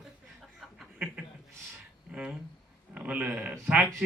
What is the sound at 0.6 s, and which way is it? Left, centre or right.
Chuckle, centre.